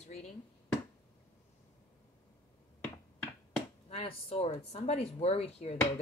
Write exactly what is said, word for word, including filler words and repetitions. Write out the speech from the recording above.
Reading. Nine of Swords. Somebody's worried here, though.